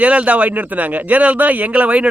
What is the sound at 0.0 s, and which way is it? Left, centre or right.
A man's voice, right.